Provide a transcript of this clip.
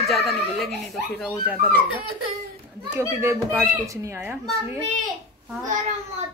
ज़्यादा नहीं बोलेंगे, नहीं तो फिर वो ज़्यादा रोएगा, क्योंकि देबू का आज कुछ नहीं आया इसलिए। हाँ।